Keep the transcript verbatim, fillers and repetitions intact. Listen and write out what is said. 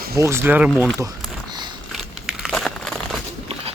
Бокс для ремонту.